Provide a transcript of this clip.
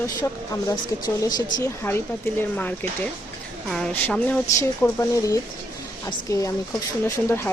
দর্শক, আমরা আজকে চলে এসেছি হাঁড়ি পাতিলের মার্কেটে। আর সামনে হচ্ছে কোরবানির ঈদ। আজকে আমি খুব সুন্দর সুন্দর।